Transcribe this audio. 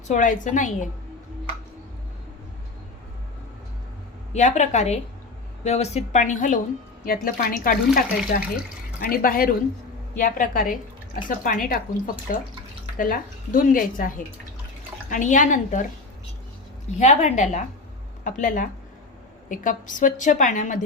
चोळायचं नाहीये. या प्रकारे व्यवस्थित पाणी हलवून यातलं पाणी काढून टाकायचं आहे आणि बाहेरून या प्रकारे असं पाणी टाकून फक्त त्याला धुवून घ्यायचं आहे. आणि यानंतर ह्या भांड्याला आपल्याला एका स्वच्छ पाण्यामध्ये.